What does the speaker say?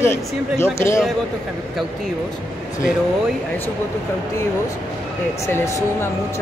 Siempre hay una cantidad de votos cautivos, sí. Pero hoy a esos votos cautivos se le suma mucha.